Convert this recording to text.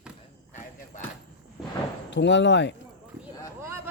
ขายจักบาท ถุงละ100 โอ้ย